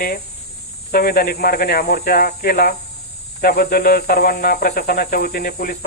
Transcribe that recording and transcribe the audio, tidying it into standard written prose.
संवैधानिक मार्गाने हा मोर्चा केला, त्याबद्दल सर्वांना प्रशासनाच्या वतीने, पोलीस.